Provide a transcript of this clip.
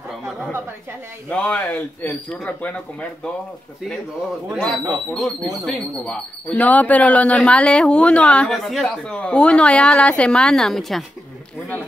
No, el churro es bueno comer dos, tres, sí, dos, cuatro, por último, cinco va. No, pero lo normal es uno allá a la semana, mucha.